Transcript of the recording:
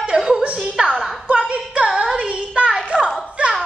著呼吸道啦，赶紧隔离戴口罩。